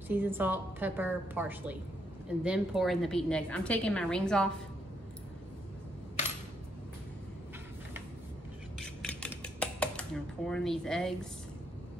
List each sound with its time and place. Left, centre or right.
0.1 s a woman's voice: centre
8.7 s dishes: centre